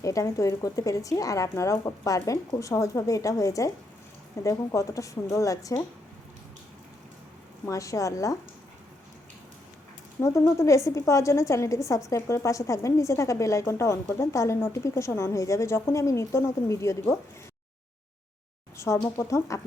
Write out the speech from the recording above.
এটা আমি তৈরি করতে পেরেছি, আর আপনারাও পারবেন, খুব সহজভাবে এটা হয়ে যায়। দেখুন কতটা সুন্দর লাগছে, মাশাআল্লাহ। নতুন নতুন রেসিপি পাওয়ার জন্য চ্যানেলটিকে সাবস্ক্রাইব করে পাশে থাকবেন, নিচে থাকা বেল আইকনটা অন করবেন, তাহলে নোটিফিকেশন অন হয়ে যাবে। যখনই আমি নিত্য নতুন ভিডিও দিব সর্বপ্রথম।